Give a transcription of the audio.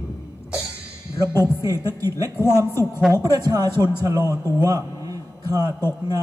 ระบบเศรษฐกิจและความสุขของประชาชนชะลอตัว ค่าตกงาน